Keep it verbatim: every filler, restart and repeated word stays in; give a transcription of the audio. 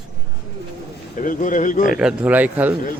এটা ধোলাইখাল।